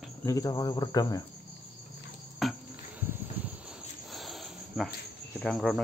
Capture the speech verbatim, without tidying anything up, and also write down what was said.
Ini kita pakai peredam ya. Nah, sedang rono.